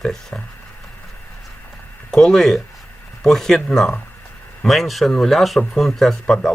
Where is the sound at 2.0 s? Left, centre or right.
Centre.